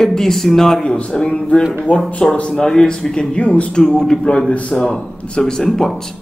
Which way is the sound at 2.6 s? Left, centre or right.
Centre.